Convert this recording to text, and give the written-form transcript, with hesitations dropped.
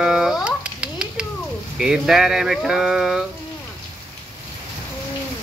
किधर है मिठू?